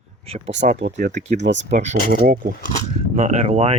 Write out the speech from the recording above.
Ще Passat, от є такі 21-го року на R-Line.